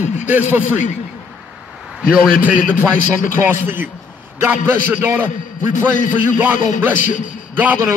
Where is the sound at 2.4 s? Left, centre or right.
Right.